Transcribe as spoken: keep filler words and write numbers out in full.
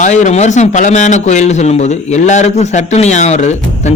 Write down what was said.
ஆயிரம் வருஷம் பழமையான கோயில்னு சொல்லும்போது எல்லாருக்கும் சட்டுன்னு ஞாபகம் வர்றது.